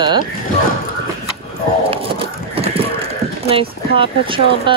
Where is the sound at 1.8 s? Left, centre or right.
Right.